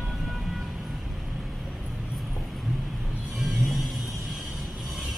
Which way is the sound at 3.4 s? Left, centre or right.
Centre.